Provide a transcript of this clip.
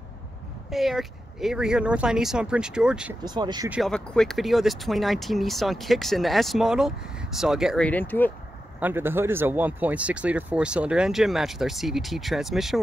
Hey Eric, Avery here at Northline Nissan Prince George. Just want to shoot you off a quick video of this 2019 Nissan Kicks in the S model. So I'll get right into it. Under the hood is a 1.6 liter four-cylinder engine matched with our CVT transmission.